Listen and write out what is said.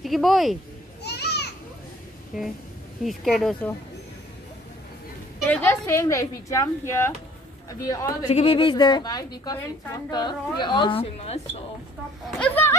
Chiki boy. Okay. He's scared also. They're just saying that if we jump here, we all will be able Chiki baby is there. to survive because it's water. We're all swimmers, so.